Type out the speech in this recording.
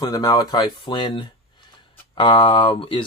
The Malachi Flynn is